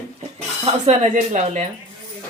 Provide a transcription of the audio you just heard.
पावसा नजर लावल्या.